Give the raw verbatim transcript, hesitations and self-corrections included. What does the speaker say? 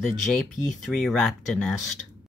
The J P three Raptor Nest.